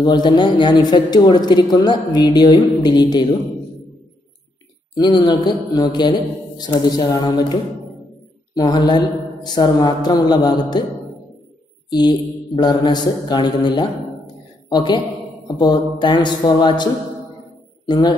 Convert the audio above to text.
അതുപോലെ തന്നെ ഞാൻ ഇഫക്റ്റ് കൊടുത്തിരിക്കുന്ന വീഡിയോയും ഡിലീറ്റ് ചെയ്തു. ഇനി നിങ്ങൾക്ക് നോക്കിയാൽ ശ്രദ്ധിച്ചാൽ കാണാൻ പറ്റും, മോഹൻലാൽ സാർ മാത്രമുള്ള ഭാഗത്ത് ഈ ബ്ലർനെസ് കാണിക്കുന്നില്ല. ഓക്കെ, അപ്പോൾ thanks for watching. നിങ്ങൾ.